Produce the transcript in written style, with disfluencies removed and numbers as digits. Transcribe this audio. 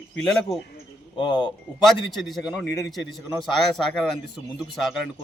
పిల్లలకు ఉపాధినిచ్చే దిశగానో నీడనిచ్చే దిశగానో సహాయ సహకారాలు అందిస్తూ ముందుకు సాగాలని.